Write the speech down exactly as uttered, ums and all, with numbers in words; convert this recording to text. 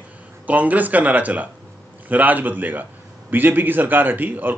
कांग्रेस का नारा चला, राज बदलेगा। बीजेपी की सरकार हटी और।